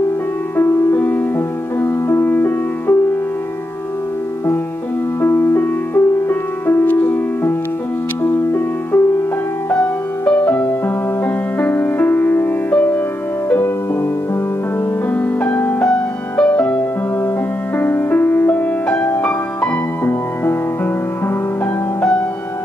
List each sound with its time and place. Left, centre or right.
0.6 s music: left
5.2 s music: left
9.8 s music: left
15.1 s music: left
17.7 s music: left
18.5 s music: left